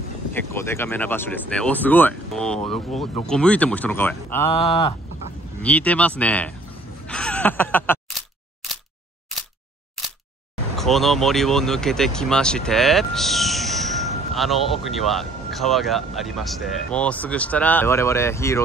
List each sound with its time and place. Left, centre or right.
0.3 s speech: centre
4.6 s speech: centre
5.6 s speech: centre
7.1 s a sound: centre
10.8 s speech: centre